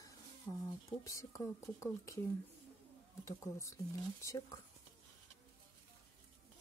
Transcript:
Пупсика, куколки. Вот такой вот слюнявчик.